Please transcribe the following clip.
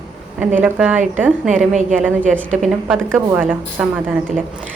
എന്തെങ്കിലുമൊക്കെ ആയിട്ട് നേരം വൈകിയാലോന്ന് വിചാരിച്ചിട്ട് പിന്നെ പതുക്കെ പോകാമല്ലോ സമാധാനത്തിൽ.